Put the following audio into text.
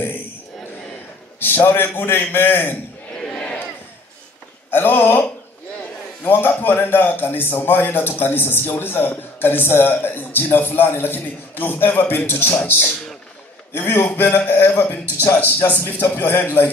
Shout a good amen. Hello? Ni wangapi wanaenda kanisa? Umewahi tu kanisa? Sijauliza kanisa jina fulani, lakini you've ever been to church. If you've ever been to church, just lift up your hand like.